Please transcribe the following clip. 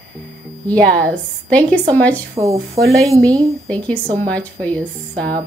Yes, thank you so much for following me. Thank you so much for your support.